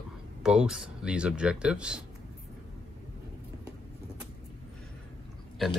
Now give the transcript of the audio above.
Both these objectives. And